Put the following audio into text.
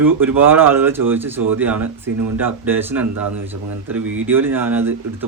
ഒരുപാട് ആളുകൾ ചോദിച്ച ചോദ്യമാണ് സിനുവിന്റെ അപ്ഡേഷൻ എന്താണെന്ന് ചോദിച്ചപ്പോൾ അങ്ങനത്തെ ഒരു വീഡിയോയിൽ ഞാനത് എടുത്ത്.